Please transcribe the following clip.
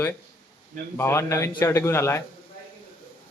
भावान नवीन शर्ट घेऊन आलाय.